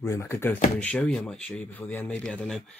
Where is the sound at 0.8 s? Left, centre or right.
Left.